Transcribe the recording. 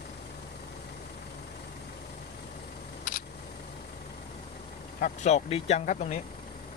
หักศอกดีจังครับตรงนี้